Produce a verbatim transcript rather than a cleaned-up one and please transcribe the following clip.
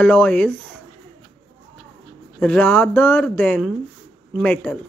Alloys rather than metal.